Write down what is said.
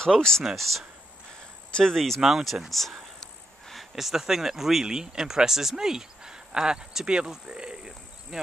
Closeness to these mountains is the thing that really impresses me. To be able,